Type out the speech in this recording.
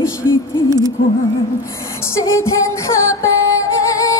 彼支愿，是天下白。